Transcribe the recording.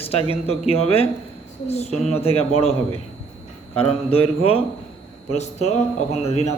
Extra কিন্তু কি হবে? শূন্য থেকে বড় হবে, কারণ দৈর্ঘ্য প্রস্থ কখনো ঋণাত্মক।